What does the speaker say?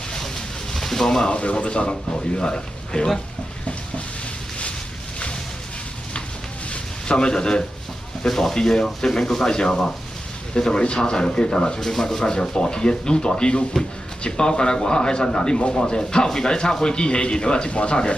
这包莫后壁我欲炸当，哦，伊欲来，陪我。啥物食这个？这大支的哦，这毋免阁介绍吧？这就予你炒菜就价值啦，这你莫阁介绍。大支的，愈大支愈贵，一包干焦外口海产啦，你毋好看这，透气共你炒飞机虾仁好啊，这盘炒起来。